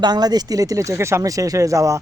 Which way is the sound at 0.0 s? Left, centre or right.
Right.